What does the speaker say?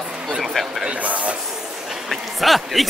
すいません、お願いします。さあ行く。